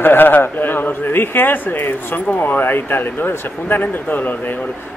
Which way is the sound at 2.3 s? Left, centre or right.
Left.